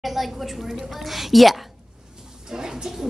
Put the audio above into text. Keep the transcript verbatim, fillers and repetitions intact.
Like which word it was? Yeah.